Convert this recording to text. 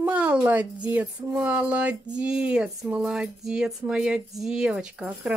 Молодец, молодец, молодец, моя девочка.